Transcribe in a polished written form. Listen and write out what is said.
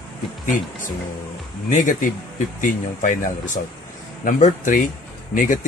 15. So, negative 15 yung final result. Number 3, negative